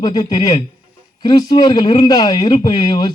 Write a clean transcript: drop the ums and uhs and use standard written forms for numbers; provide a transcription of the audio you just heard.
பற்றி தெரியாது. கிறிஸ்துவர்கள் இருந்தா இருப்பு. ஒரு.